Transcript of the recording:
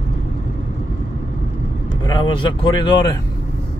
Bravo za koridore.